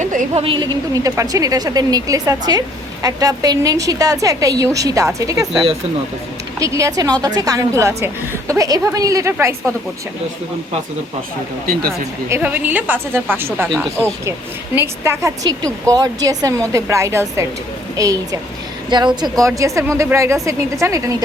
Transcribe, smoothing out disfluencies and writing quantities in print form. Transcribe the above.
তো এইভাবে নিলে কিন্তু নিতে পারছেন। এটার সাথে নেকলেস আছে, একটা পেন্ডেন্ট সীতা আছে, একটা ইউ সীতা আছে, ঠিক আছে? টিকলি আছে, নথ আছে। টিকলি আছে, নথ আছে, কানের দুল আছে। তবে এভাবে নিলে এটার প্রাইস কত পড়ছে? এটা আসবে 5500, এটা তিনটা সেট দিয়ে। এভাবে নিলে 5500 টাকা। তিনটা set। ওকে, নেক্সট দেখাচ্ছি একটু গর্জিয়াসের মধ্যে ব্রাইডাল সেট। এই যে যারা হচ্ছে গর্জিয়াসের মধ্যে ব্রাইডাল সেট নিতে চান, এটা নিতে।